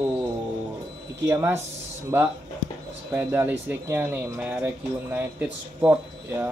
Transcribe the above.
Iki ya Mas, Mbak, sepeda listriknya nih merek United Sport ya.